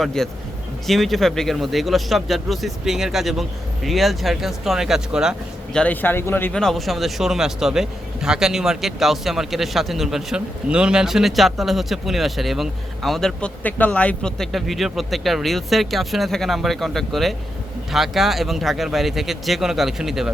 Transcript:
Gorgeous Jimmy Choo ফ্যাব্রিকের মধ্যে। এগুলো সব জারদৌসি স্প্রিংয়ের কাজ এবং রিয়েল ঝাড়খান্ড স্টোনের কাজ করা। যারা এই শাড়িগুলো নেবেন অবশ্যই আমাদের শোরুমে আসতে হবে, ঢাকা নিউ মার্কেট, গাউসিয়া মার্কেটের সাথে নূর ম্যানশন। নূর ম্যানশনের চারতলা হচ্ছে পূর্ণিমা শাড়ি। এবং আমাদের প্রত্যেকটা লাইভ, প্রত্যেকটা ভিডিও, প্রত্যেকটা রিলসের ক্যাপশনে থাকা নাম্বারে কন্ট্যাক্ট করে ঢাকা এবং ঢাকার বাইরে থেকে যে কোনো কালেকশন নিতে পারবেন।